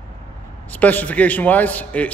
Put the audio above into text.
Specification wise, it's